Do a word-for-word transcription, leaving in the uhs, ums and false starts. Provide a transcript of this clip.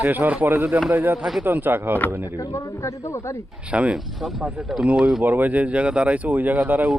শেষ হওয়ার পরে যদি আমরা এই জায়গা থাকি তখন চা খাওয়া যাবে নিরিবিলি। শামীম, তুমি ওই বড় ভাই যে জায়গা দাঁড়াইছো ওই জায়গা দাঁড়ায়।